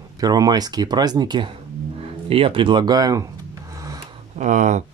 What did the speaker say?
Первомайские праздники. И я предлагаю